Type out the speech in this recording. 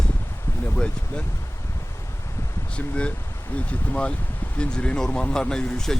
Yine bu ekiple. Şimdi büyük ihtimal Pincirik'in ormanlarına yürüyüşe.